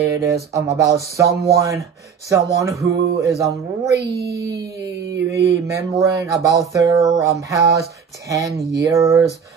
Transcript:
It is about someone who is remembering about their past 10 years.